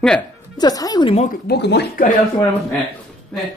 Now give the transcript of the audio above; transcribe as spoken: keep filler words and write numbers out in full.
ね。じゃあ最後にもう、僕もう一回やらせてもらいますね。ね。